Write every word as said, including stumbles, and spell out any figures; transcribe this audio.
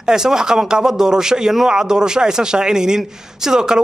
Aysan wax qabanqaabo doorasho iyo nooca doorasho aysan shaacinaynin. Sidoo kale.